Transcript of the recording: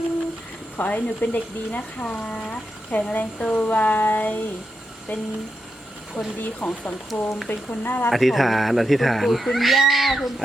ขอให้หนูเป็นเด็กดีนะคะ แข็งแรงโตไว เป็นคนดีของสังคม เป็นคนน่ารัก อธิษฐานอธิษฐาน คุณปู่คุณย่าคุณ